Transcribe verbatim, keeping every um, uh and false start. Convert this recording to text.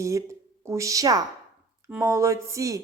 Від куща. Молодці!